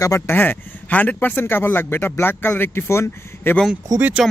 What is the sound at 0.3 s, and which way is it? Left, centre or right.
A man's voice, left.